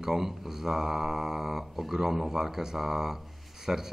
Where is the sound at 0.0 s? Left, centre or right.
Centre.